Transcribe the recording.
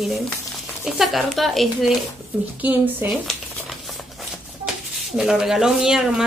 Miren, esta carta es de mis 15. Me lo regaló mi hermana.